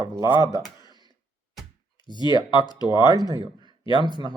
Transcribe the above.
Влада є актуальною, я вам це наголошую.